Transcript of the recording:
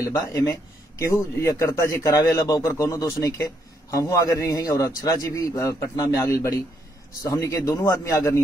बा। एमे केहू या करता जे करावे ला बा ओकर कोनो दोष नहीं है। हमहू आगर नहीं है और अक्षरा जी भी पटना में आ गई बड़ी, हमनी के दोनों आदमी आगर नहीं।